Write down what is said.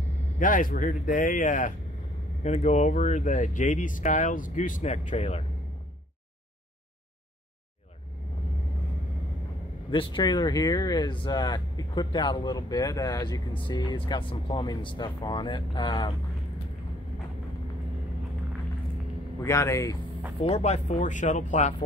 Guys, we're here today, going to go over the JD Skiles gooseneck trailer. This trailer here is equipped out a little bit. As you can see, it's got some plumbing and stuff on it. We got a 4x4 shuttle platform.